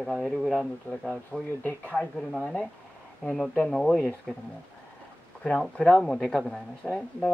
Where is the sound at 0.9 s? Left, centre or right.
Left.